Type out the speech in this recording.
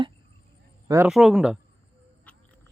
വേറെ ഫ്രോഗ് ഉണ്ടോ?